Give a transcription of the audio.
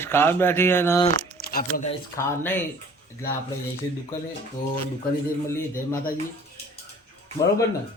ખાવા બેઠી અને આપણે ગાઈસ ખાવા નહીં, એટલે આપણે જઈશું દુકાને. તો દુકાને જઈને મળીએ. જય માતાજી, બરોબર ને?